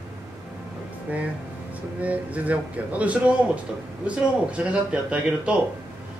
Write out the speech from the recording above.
ですね。それで全然 OK だ。あと後ろの方もちょっと、後ろの方もカシャカシャってやってあげると。